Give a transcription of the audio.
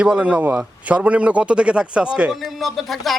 কি বলেন মামা, সর্বনিম্ন কত থেকে থাকছে আজকে? সর্বনিম্ন আপনার থাকছে।